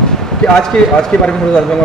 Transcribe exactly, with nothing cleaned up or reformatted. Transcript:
कि आज के आज के बारे में थोड़ा जानना चाहूँगा।